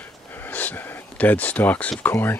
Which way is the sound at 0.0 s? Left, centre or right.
Left.